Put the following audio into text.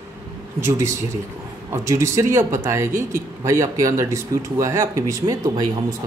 Judiciary को। और judiciary अब बताएगी कि भाई आपके अंदर डिस्प्यूट हुआ है आपके बीच में, तो भाई हम उसका।